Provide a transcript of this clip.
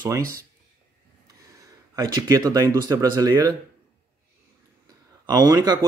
A etiqueta da indústria brasileira. A única coisa